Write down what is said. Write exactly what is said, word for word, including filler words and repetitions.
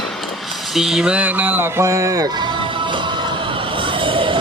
ดีมาก น่ารักมาก